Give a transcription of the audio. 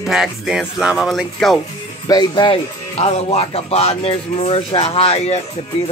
Pakistan, Salam Alaikum, baby. Alawakaba, and there's Marisha Hayek to be the